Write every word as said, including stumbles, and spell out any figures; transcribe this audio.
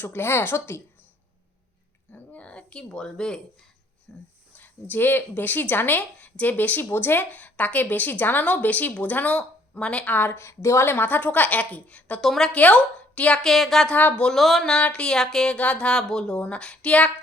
শুকলে। হ্যাঁ সত্যি, কি বলবে, যে বেশি জানে, যে বেশি বোঝে, তাকে বেশি জানানো, বেশি বোঝানো মানে আর দেওয়ালে মাথা ঠোকা একই। তা তোমরা কেউ টিয়াকে গাধা বলো না, টিয়াকে গাধা বলো না, টিয়া।